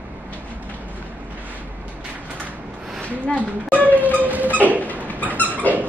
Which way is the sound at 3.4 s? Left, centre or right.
Right.